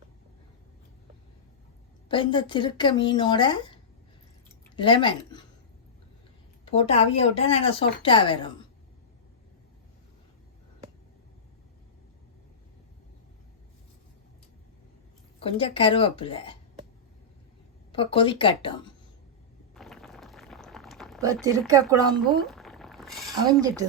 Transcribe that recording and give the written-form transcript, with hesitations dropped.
இப்போ இந்த திருக்க மீனோட லெமன் போட்டு அவிய விட்டால் நல்லா சாஃப்டாக வரும். கொஞ்சம் கருவேப்பிலை. இப்போ கொதிக்கட்டும். இப்போ திருக்க குழம்பு அவிஞ்சிட்டு.